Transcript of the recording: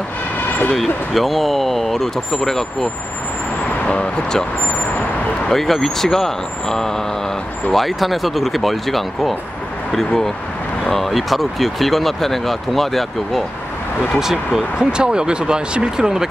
그래서 영어로 접속을 해갖고 했죠. 여기가 위치가 그 와이탄에서도 그렇게 멀지가 않고, 그리고 이 바로 길 건너편에가 동아대학교고, 그 도심 그 홍차오역에서도 한 11km 정도밖에.